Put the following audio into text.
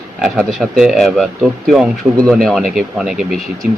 সাথে সাথে তত্ত্বীয় অংশগুলো নিয়ে অনেকে অনেকে বেশি চিন্তিত।